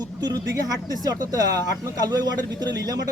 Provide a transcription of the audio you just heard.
উত্তর দিকে হাঁটতেছি, অর্থাৎ ৮ নং কালুয়াই ওয়ার্ডের ভিতরে লীলামাটা।